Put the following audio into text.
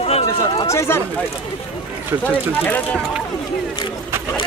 Akshay sir. चल चल चल.